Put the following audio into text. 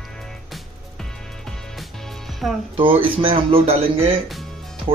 हाँ। तो इसमें हम लोग डालेंगे।